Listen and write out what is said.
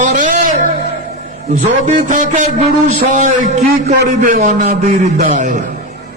যদি থাকে গুরু সায়, কি করিবে অনাদির দায়।